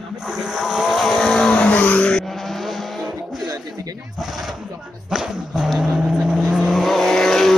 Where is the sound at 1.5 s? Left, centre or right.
Left.